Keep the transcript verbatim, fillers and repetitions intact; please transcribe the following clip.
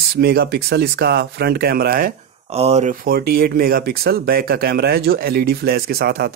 Megapixel इसका front camera है और अड़तालीस मेगापिक्सल बैक का कैमरा है जो L E D flash के साथ आता है।